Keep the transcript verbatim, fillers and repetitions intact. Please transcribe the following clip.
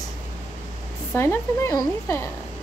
Sign up for my OnlyFans.